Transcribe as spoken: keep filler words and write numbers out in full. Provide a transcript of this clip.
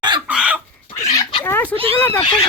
হ্যাঁ, ছুটে গেল।